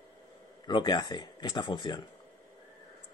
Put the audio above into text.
Lo que hace esta función.